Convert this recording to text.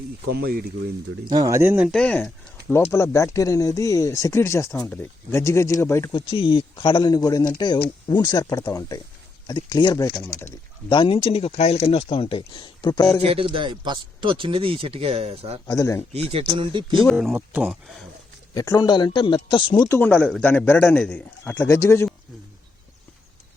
ఈ కొమ్మ ఈడికి పోయింది చూడు. అదేంటంటే లోపల బ్యాక్టీరియా అనేది సెక్రెట్ చేస్తూ ఉంటుంది. గజ్జి గజ్జిగా బయటకు వచ్చి ఈ కాడలని కూడా ఏంటంటే వూండ్స్ ఏర్పడతా ఉంటాయి. అది క్లియర్ బ్రైట్ అనమాట. అది దాని నుంచి నీకు కాయలు అన్నీ వస్తూ ఉంటాయి. ఇప్పుడు ఈ చెట్టుకు ఫస్ట్ వచ్చింది ఈ చెట్టుకే సార్. అదేలేండి. ఈ చెట్టు నుండి ఇది కూడా మొత్తం ఎట్లా ఉండాలంటే మెత్త స్మూత్గా ఉండాలి దాని బెరడు అనేది. అట్లా గజ్జి గజ్జి.